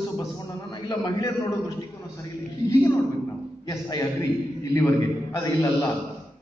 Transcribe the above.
ಬಸವಣ್ಣನ ಇಲ್ಲ ಮಹಿಳೆಯರು ನೋಡೋ ದೃಷ್ಟಿಕೋನ ಸರಿ ಇಲ್ಲ, ಹೀಗೆ ನೋಡ್ಬೇಕು ನಾವು. S, I agree ಇಲ್ಲಿವರೆಗೆ, ಆದರೆ ಇಲ್ಲಲ್ಲ.